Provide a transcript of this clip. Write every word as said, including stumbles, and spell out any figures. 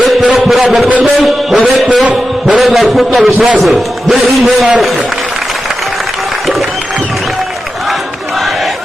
एक तरफ पूरा गठबंधन और एक तरफ भरत राजपूत का विश्वास है। जय हिंद, जय महाराष्ट्र।